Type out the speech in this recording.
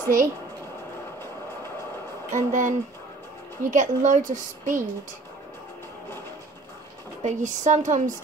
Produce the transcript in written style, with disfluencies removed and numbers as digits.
See? And then you get loads of speed. But you sometimes